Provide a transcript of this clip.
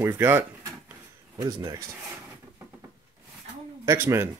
We've got, what is next? X-Men.